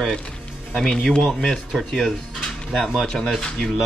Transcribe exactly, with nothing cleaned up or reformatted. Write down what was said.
I mean, you won't miss tortillas that much unless you love.